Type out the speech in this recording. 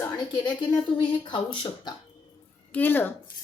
आणि केल्या केल्या तुम्ही हे खाऊ शकता. केलं.